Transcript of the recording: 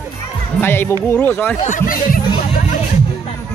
Kayak ibu guru soalnya.